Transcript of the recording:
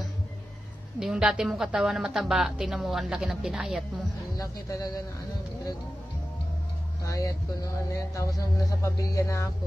Yung dati mong katawan na mataba, tingnan mo, ang laki ng pinayat mo. Ang laki talaga na ano, payat ko nung ano yan. Tapos nung nasa pabilya na ako.